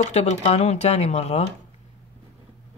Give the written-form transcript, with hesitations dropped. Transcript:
نكتب القانون تاني مرة.